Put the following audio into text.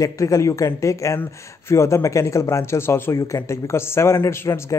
Electrical you can take, and few other mechanical branches also you can take, because 700 students get.